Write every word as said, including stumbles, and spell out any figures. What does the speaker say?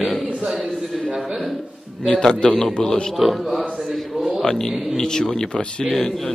Не так давно было, что они ничего не просили.